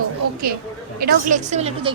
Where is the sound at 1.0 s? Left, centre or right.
Right.